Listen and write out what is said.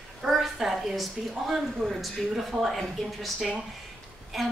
Earth that is beyond words beautiful and interesting. And